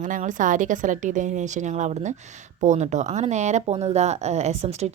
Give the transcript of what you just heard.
അങ്ങനെ ഞങ്ങൾ സാരിയൊക്കെ സെലക്ട് ചെയ്തതിന് ശേഷം ഞങ്ങൾ അവിടുന്ന് പോന്നു കേട്ടോ. അങ്ങനെ നേരെ പോകുന്നത് SM street.